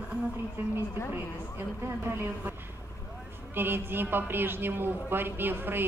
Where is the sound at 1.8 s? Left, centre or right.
Right.